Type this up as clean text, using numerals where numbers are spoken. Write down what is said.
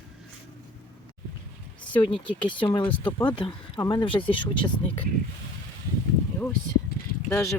Сьогодні тільки 7 листопада, а в мене вже зійшов часник. І ось, навіть.